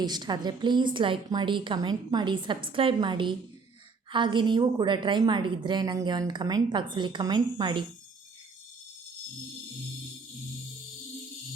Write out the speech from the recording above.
ಇಷ್ಟ ಆದರೆ please like ಮಾಡಿ, ಕಮೆಂಟ್ ಮಾಡಿ, ಸಬ್ಸ್ಕ್ರೈಬ್ ಮಾಡಿ. ಹಾಗೆ ನೀವು ಕೂಡ ಟ್ರೈ ಮಾಡಿದರೆ ನನಗೆ ಒಂದು ಕಮೆಂಟ್ ಬಾಕ್ಸಲ್ಲಿ ಕಮೆಂಟ್ ಮಾಡಿ.